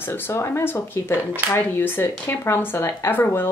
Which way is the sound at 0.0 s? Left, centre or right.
Left.